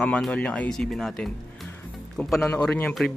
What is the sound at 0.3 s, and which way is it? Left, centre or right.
Speech, centre.